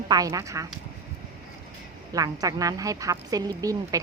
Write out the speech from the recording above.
ไปนะคะ หลังจากนั้นให้พับเส้นริบบิ้นไป